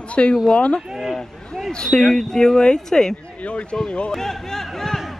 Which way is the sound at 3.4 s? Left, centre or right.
Left.